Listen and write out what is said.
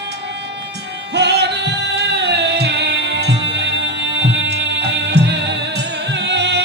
Hare.